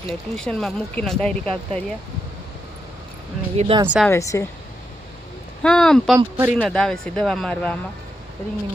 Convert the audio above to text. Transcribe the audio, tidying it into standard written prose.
એટલે ટ્યુશનમાં મૂકીને ડાયરેક્ટ આવતા રહ્યા. અને વેદાંશ આવે છે. હા, આમ પંપ ભરીને જ આવે છે દવા મારવામાં. રીંગણી.